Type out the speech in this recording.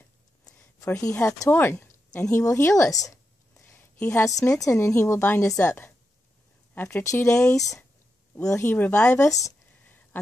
For he hath torn, and he will heal us. He hath smitten, and he will bind us up. After 2 days will he revive us.